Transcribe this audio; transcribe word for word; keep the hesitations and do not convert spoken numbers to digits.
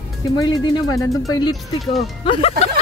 Si Merly din naman, nandun pa yung lipstick oh.